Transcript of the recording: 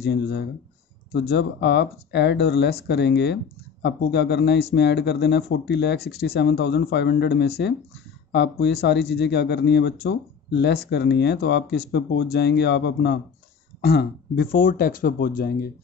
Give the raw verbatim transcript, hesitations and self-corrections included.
Change हो जाएगा। तो जब आप ऐड और लेस करेंगे, आपको क्या करना है, इसमें ऐड कर देना है forty lakh sixty seven thousand five hundred में से आपको ये सारी चीज़ें क्या करनी है बच्चों, लेस करनी है। तो आप किस पे पहुंच जाएंगे, आप अपना बिफोर टैक्स पे पहुंच जाएंगे।